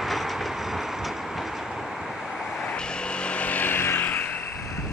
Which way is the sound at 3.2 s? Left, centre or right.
Left.